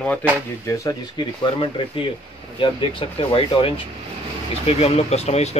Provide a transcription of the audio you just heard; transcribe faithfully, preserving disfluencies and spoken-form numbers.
बनवाते हैं जैसा जिसकी रिक्वायरमेंट रहती है। ये आप देख सकते हैं वाइट ऑरेंज, इस पर भी हम लोग कस्टमाइज।